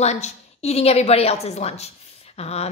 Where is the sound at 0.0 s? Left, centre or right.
Left.